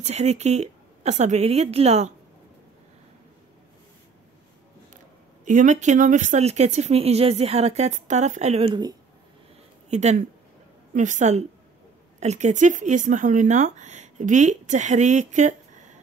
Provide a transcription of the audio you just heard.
بتحريك أصابع اليد؟ لا. يمكن مفصل الكتف من إنجاز حركات الطرف العلوي. إذن مفصل الكتف يسمح لنا بتحريك.